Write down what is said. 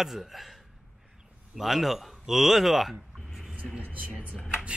子、馒头、鹅是吧？这个茄子。